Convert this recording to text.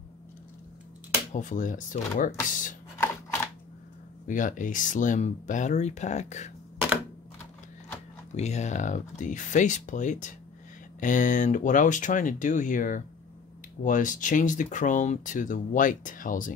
Hopefully that still works. We got a slim battery pack. We have the faceplate. And what I was trying to do here was change the chrome to the white housing.